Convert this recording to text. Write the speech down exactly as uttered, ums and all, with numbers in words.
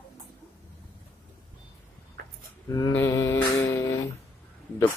Ini.